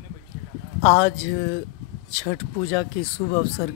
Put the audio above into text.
आज छठ पूजा के शुभ अवसर।